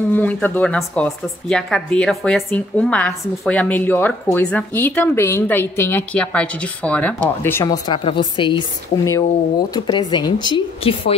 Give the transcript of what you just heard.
Muita dor nas costas. E a cadeira foi assim o máximo, foi a melhor coisa. E também daí tem aqui a parte de fora. Ó, deixa eu mostrar pra vocês o meu outro presente, que foi